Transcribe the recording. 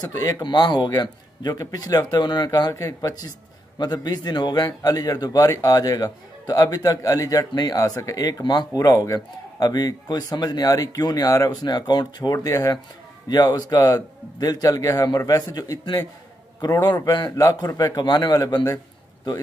तो एक माह हो गया, जो कि पिछले हफ्ते उन्होंने कहा कि 25 मतलब 20 दिन हो गए, अली जट दोबारा आ जाएगा, तो अभी तक अली जट नहीं आ सके, एक माह पूरा हो गया। अभी कोई समझ नहीं आ रही क्यों नहीं आ रहा, उसने अकाउंट छोड़ दिया है या उसका दिल चल गया है। मगर वैसे जो इतने करोड़ों रुपए लाखों रुपए कमाने वाले बंदे तो।